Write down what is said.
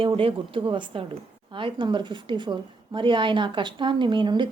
దేవుడే గుర్తుకు వస్తాడు. ఆయత్ నంబర్ 54. మరి ఆయన ఆ కష్టాన్ని మీ నుండి